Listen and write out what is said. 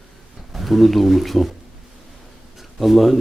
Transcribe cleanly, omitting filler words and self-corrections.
Bunu da unutmam. Allah'ın